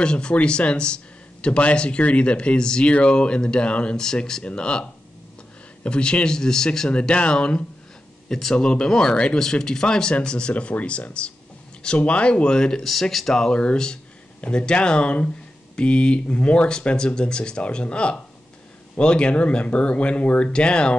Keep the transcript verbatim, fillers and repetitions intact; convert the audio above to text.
and forty cents to buy a security that pays zero in the down and six in the up? If we change it to six in the down, it's a little bit more, right? It was fifty-five cents instead of forty cents. So why would six dollars in the down be more expensive than six dollars in the up? Well, again, remember, when we're down,